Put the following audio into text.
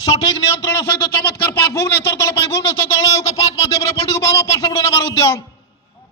ସଠିକ ନିୟନ୍ତ୍ରଣ ସହିତ ଚମତ୍କାର ପାସ୍ ଭୁବନେଶ୍ୱର ଦଳ ପାଇଁ। ଭୁବନେଶ୍ୱର ଦଳ ଏକ ପାସ୍ ମାଧ୍ୟମରେ ବଲଟିକୁ ବାମ ପାର୍ଶ୍ୱ ନେବାର ଉଦ୍ୟମ।